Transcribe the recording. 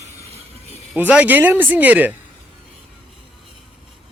Uzay, gelir misin geri?